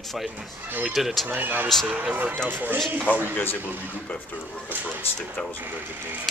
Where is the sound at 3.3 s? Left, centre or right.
Left.